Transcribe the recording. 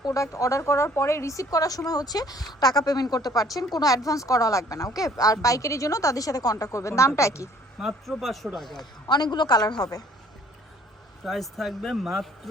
Product order করার পরে receive করার সময় হচ্ছে টাকা পেমেন্ট করতে পারছেন, কোনো অ্যাডভান্স করা লাগবে না। ওকে, আর পাইকারির জন্য তাদের সাথে কন্ট্যাক্ট করবেন। দামটা কি? মাত্র 500 টাকা। অনেকগুলো কালার হবে। প্রাইস থাকবে মাত্র।